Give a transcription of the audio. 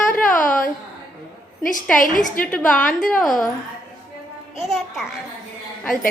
నీ స్టైలిష్ జుట్టు బాగుంది రో. అది.